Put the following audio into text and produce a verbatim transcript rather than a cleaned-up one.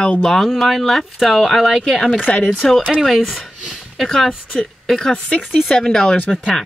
How long mine left. So I like it. I'm excited. So anyways, it cost it cost sixty-seven dollars with tax.